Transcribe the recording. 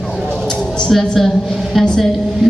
So that's a, I said,